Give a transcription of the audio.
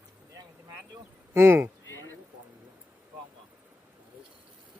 แดงสิมานอยู่ กองบ่